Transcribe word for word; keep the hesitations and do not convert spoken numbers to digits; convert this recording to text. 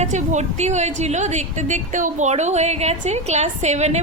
কাছে ভর্তি হয়েছিল, দেখতে দেখতে ও বড় হয়ে গেছে, ক্লাস সেভেনে।